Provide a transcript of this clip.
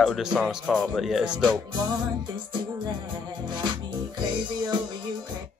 What this song's called, but yeah, it's dope. Want this to last. Got me crazy over you, crazy.